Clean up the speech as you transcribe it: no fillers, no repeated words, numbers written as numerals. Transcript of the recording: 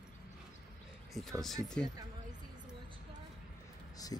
Itt van City. City.